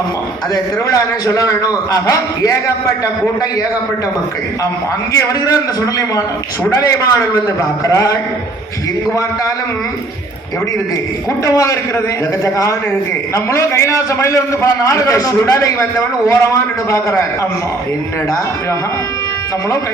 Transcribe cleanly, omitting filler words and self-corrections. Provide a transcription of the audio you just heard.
அதை திருவிழான்னு சொல்ல வேணும். ஏகப்பட்ட கூட்டம், ஏகப்பட்ட மக்கள். ஆமா, அங்கே வருகிறார் இந்த சுடலைமாடன். சுடலைமாடன் வந்து பார்க்கிறாள். எங்கு பார்த்தாலும் எப்படி இருக்கு? கூட்டமாக இருக்கிறது. ஜகஜகான்னு இருக்கு. நம்மளும் கைலாச மலையில இருந்து பல நாடு சுடலை வந்தவன் ஓரமா நின்னு பாக்குறாரு. ஆமா. என்னடா நம்மளும்.